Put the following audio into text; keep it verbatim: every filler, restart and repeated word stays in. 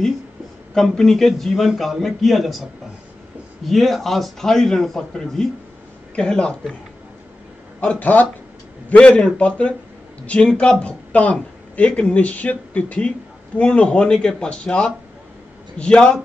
Company के जीवन काल में किया जा सकता है। ये अस्थायी ऋण पत्र भी कहलाते हैं, अर्थात वे ऋण पत्र जिनका भुगतान एक निश्चित तिथि पूर्ण होने के पश्चात या।